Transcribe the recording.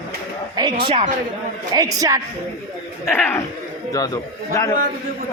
108, 108. Jadhav. Jadhav.